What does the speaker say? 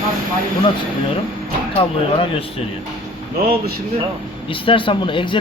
Buna tıklıyorum. Tabloyu bana gösteriyor. Ne oldu şimdi? İstersen bunu Excel.